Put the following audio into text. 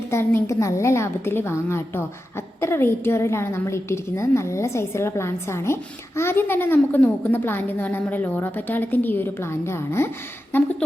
എടുത്താലും നിങ്ങൾക്ക് നല്ല ലാഭത്തിൽ വാങ്ങാം കേട്ടോ. അത്ര റേറ്റ് കുറവിലാണ് നമ്മൾ ഇട്ടിരിക്കുന്നത്. നല്ല സൈസുള്ള പ്ലാന്റ്സ് ആണ്. ആദ്യം തന്നെ നമുക്ക് നോക്കുന്ന പ്ലാന്റ് എന്ന് പറഞ്ഞാൽ നമ്മുടെ ലോറോ പെറ്റാളത്തിന്റെ ഈ ഒരു പ്ലാന്റ് ആണ്. നമുക്ക്.